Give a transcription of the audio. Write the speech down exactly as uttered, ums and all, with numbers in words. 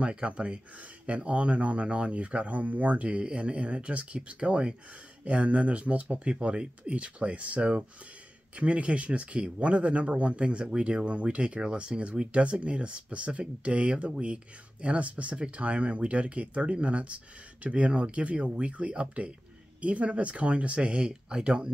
Company, and on and on and on. You've got home warranty, and, and it just keeps going. And then there's multiple people at each place. So communication is key. One of the number one things that we do when we take your listing is we designate a specific day of the week and a specific time, and we dedicate thirty minutes to be able to give you a weekly update. Even if it's calling to say, hey, I don't